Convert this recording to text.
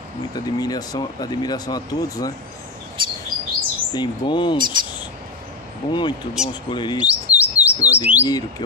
Muita admiração a todos, né? Tem bons, muito bons coleiristas que eu admiro, que